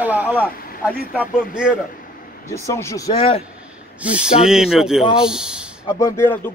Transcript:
Olha lá, ali está a bandeira de São José, do estado de São Paulo, a bandeira do